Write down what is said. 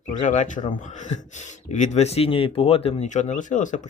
То вже вечором від весінньої погоди нічого не лишилося.